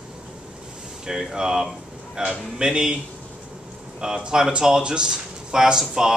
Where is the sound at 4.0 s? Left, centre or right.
Centre.